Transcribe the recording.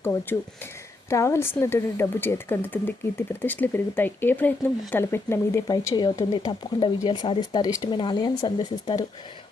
కోవచ్చు. రావాల్సినటువంటి డబ్బు చేతికి అందుతుంది. కీర్తి ప్రతిష్టలు పెరుగుతాయి. ఏ ప్రయత్నం తలపెట్టినా మీదే పై చేయి అవుతుంది. తప్పకుండా విజయాలు సాధిస్తారు. ఇష్టమైన ఆలయాన్ని సందర్శిస్తారు.